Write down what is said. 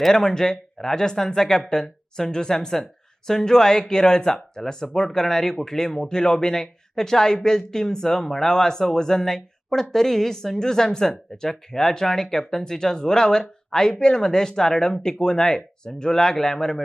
Player म्हणजे राजस्थानचा captain Sanju Samson. Sanju आहे केरळचा, त्याला सपोर्ट करणारी कुठली मोठी लॉबी नाही, त्याच्या IPL टीमचं म्हणावं असं वजन नाही, पण तरीही संजू सॅमसन त्याच्या खेळाच्या आणि कॅप्टन्सीच्या जोरावर IPL मध्ये स्टारडम टिकवून आहे. संजूला ग्लॅमर.